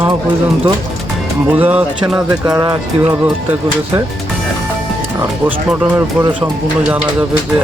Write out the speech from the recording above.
হওয়া পর্যন্ত বোঝা যাচ্ছে না যে কারা কীভাবে হত্যা করেছে। আর পোস্টমর্টমের পরে সম্পূর্ণ জানা যাবে যে।